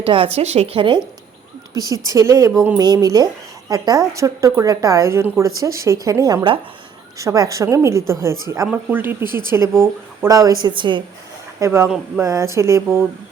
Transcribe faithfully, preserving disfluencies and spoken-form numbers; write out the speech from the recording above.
এটা আছে, সেখানে পিসির ছেলে এবং মেয়ে মিলে একটা ছোট্ট করে একটা আয়োজন করেছে, সেইখানেই আমরা সবাই একসঙ্গে মিলিত হয়েছি। আমার কুলটির পিসির ছেলে বউ ওরাও এসেছে এবং ছেলে বউ।